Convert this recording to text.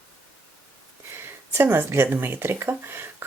Це в нас для Дмитрика.